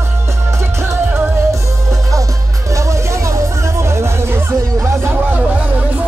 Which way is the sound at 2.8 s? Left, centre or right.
Right.